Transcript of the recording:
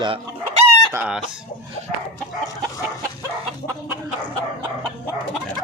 Taas. Ayan.